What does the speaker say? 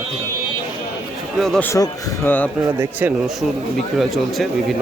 সুপ্রিয় দর্শক, আপনারা দেখছেন রসুন বিক্রয় চলছে বিভিন্ন।